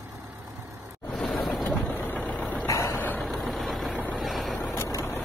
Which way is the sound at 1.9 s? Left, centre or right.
Left.